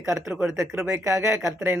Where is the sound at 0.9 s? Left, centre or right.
Right.